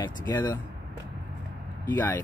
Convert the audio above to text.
Back together. You got a